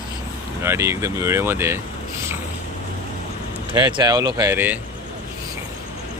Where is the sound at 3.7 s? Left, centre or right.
Centre.